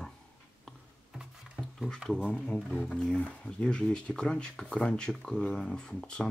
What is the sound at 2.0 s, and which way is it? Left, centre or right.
Speech, centre.